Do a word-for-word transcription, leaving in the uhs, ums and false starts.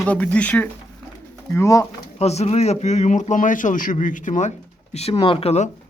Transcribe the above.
Burada bir dişi yuva hazırlığı yapıyor. Yumurtlamaya çalışıyor büyük ihtimal. İsim markalı.